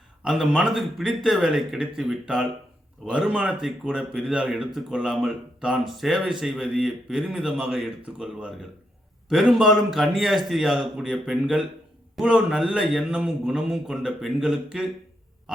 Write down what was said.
அந்த மனதுக்கு பிடித்த வேலை கிடைத்து விட்டால் வருமானத்தை கூட பெரிதாக எடுத்துக்கொள்ளாமல் தான் சேவை செய்வதையே பெருமிதமாக எடுத்துக்கொள்வார்கள். பெரும்பாலும் கன்னியாஸ்திரியாகக்கூடிய பெண்கள் இவ்வளவு நல்ல எண்ணமும் குணமும் கொண்ட பெண்களுக்கு.